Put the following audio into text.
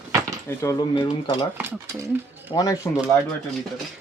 এটা হলো maroon colour. অনেক সুন্দর, লাইট ওয়েটের ভিতরে।